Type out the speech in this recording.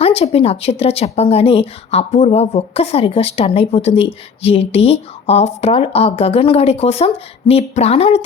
అని చెప్పి నక్షత్ర చెప్పంగానే అపూర్వ ఒక్కసారిగా స్టన్ అయిపోతుంది. ఏంటి, ఆఫ్టర్ ఆల్ ఆ గగన్ గాడి కోసం నీ ప్రాణాలు